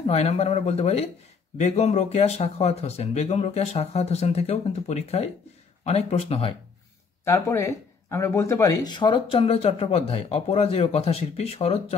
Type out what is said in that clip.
9 নম্বর আমরা বলতে পারি বেগম রোকেয়া সাখাওয়াত হোসেন। বেগম রোকেয়া সাখাওয়াত হোসেন থেকেও কিন্তু পরীক্ষায় অনেক প্রশ্ন হয়। তারপরে আমরা বলতে পারি শরৎচন্দ্র চট্টোপাধ্যায়, অপরাজেয় কথাশিল্পী।